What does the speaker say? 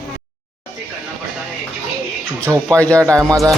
झोपायच्या टायमाचा.